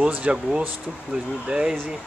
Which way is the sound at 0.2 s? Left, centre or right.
Right.